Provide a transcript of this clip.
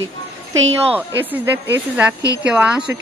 Tem, ó, esses aqui que eu acho